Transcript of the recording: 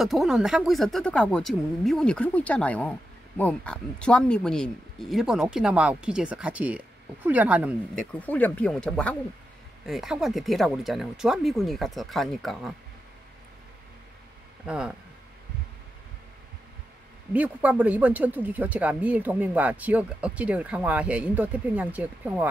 돈은 한국에서 뜯어가고 지금 미군이 그러고 있잖아요. 뭐 주한미군이 일본 오키나와 기지에서 같이 훈련하는데 그 훈련 비용은 전부 한국한테 대라고 그러잖아요. 주한미군이 가서 가니까. 미 국방부는 이번 전투기 교체가 미일 동맹과 지역 억지력을 강화해 인도 태평양 지역 평화와